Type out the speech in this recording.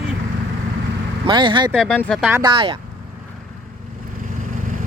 ไม่ให้แต่มันสตาร์ทได้อะ